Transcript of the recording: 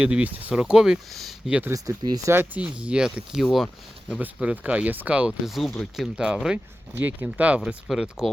Є 240, є 350, є такі о без передка, є скаути, зубри, кентаври, є кентаври з передком.